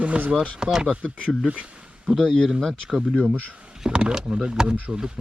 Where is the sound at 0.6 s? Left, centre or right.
Centre.